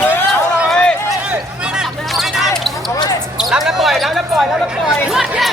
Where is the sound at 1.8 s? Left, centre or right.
Centre.